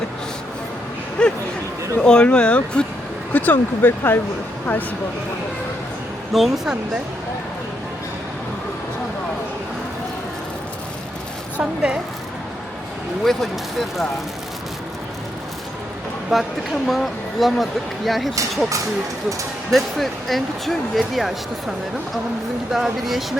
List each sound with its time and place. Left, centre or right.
1.2 s a sound: centre
2.0 s speech: centre; by 4.2 s left
6.3 s speech: centre
11.6 s speech: centre
16.3 s speech: centre
19.7 s speech: centre
22.7 s speech: centre